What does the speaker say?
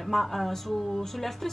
Ma sulle altre.